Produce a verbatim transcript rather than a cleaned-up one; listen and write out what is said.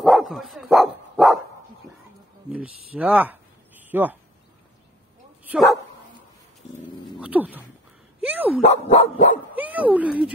Нельзя. Все. Все. Кто там? Юля. Юля идет.